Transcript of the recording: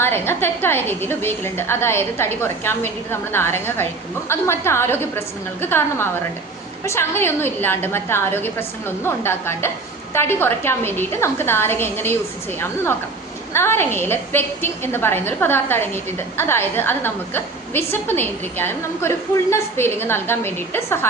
നാരങ്ങ തെറ്റായ രീതിയിൽ ഉപയോഗിക്കലുണ്ട്. അതായത് തടി കുറയ്ക്കാൻ വേണ്ടിയിട്ട് നമ്മൾ നാരങ്ങ കഴിക്കുമ്പം അത് മറ്റ് ആരോഗ്യ പ്രശ്നങ്ങൾക്ക് കാരണമാവാറുണ്ട്. പക്ഷെ അങ്ങനെയൊന്നും ഇല്ലാണ്ട്, മറ്റ് ആരോഗ്യ പ്രശ്നങ്ങളൊന്നും ഉണ്ടാക്കാണ്ട് തടി കുറയ്ക്കാൻ വേണ്ടിയിട്ട് നമുക്ക് നാരങ്ങ എങ്ങനെ യൂസ് ചെയ്യാമെന്ന് നോക്കാം. നാരങ്ങയിൽ പെക്റ്റിൻ എന്ന് പറയുന്നൊരു പദാർത്ഥം അടങ്ങിയിട്ടുണ്ട്. അതായത് അത് നമുക്ക് വിശപ്പ് നിയന്ത്രിക്കാനും നമുക്കൊരു ഫുൾനെസ് ഫീലിംഗ് നൽകാൻ വേണ്ടിയിട്ട് സഹായിക്കും.